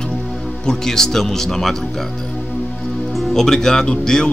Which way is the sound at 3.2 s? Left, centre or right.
Centre.